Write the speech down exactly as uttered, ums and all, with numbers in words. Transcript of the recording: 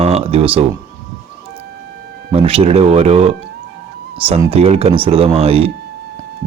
ദിവസവും മനുഷ്യരുടെ ഓരോ സന്ധികൾക്കനുസൃതമായി.